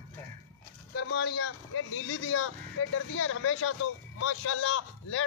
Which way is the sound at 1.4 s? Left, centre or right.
Left.